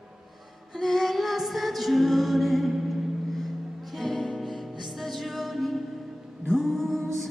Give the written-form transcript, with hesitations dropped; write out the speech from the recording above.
Nella stagione che le stagioni non.